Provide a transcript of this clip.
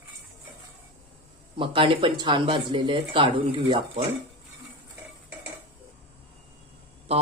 मखाणे पण छान भाजलेले आहेत, काढून घेऊया आपण.